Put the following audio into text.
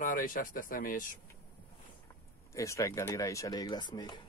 Is ezt teszem, és reggelire is elég lesz még.